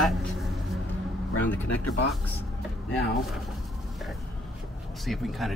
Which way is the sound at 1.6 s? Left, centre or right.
Left.